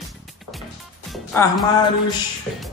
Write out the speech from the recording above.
Armários.